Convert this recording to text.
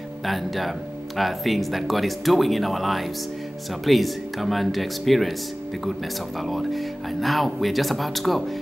and things that God is doing in our lives. So please come and experience the goodness of the Lord. And now we're just about to go.